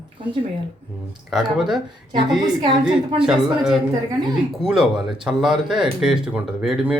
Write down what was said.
కొంచెం వేయాలి. కాకపోతే చేపల పులుసు కేవలం చింతపండు చేసుకుని చేస్తారు కానీ ఇది కూల్ అవ్వాలి, చల్లారితే టేస్ట్గా ఉంటుంది. వేడి.